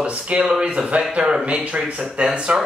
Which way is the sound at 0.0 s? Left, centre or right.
Right.